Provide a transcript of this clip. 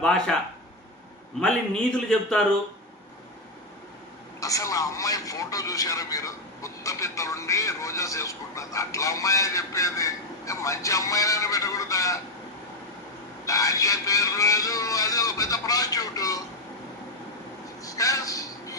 భాష. మళ్ళీ నీతులు చెప్తారు. అసలు ఆ అమ్మాయి ఫోటో చూశారా మీరు? కొత్త పిత్తలుండి రోజా చేసుకుంటున్నది. అట్లా అమ్మాయి చెప్పేది. మంచి అమ్మాయినని పెట్టకూడదా? దానికే పేరు లేదు, అదే ఒక పెద్ద ప్రాస్టిట్యూట్. ఎస్.